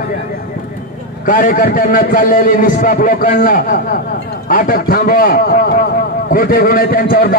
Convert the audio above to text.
कार्यकर्त्यांना चाललेली निष्पाप लोकांना अटक थांबवा, खोटे गुन्हे त्यांच्यावर.